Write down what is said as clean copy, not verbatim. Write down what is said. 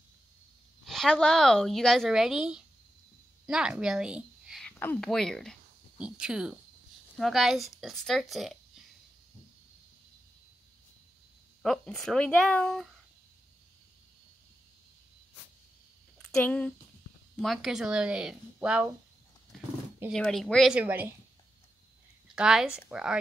Hello, you guys are ready? Not really. I'm bored. Me too. Well, guys, let's start it. Oh, it's slowing down. Ding. Markers are loaded. Well, is everybody? Where is everybody? Guys, where are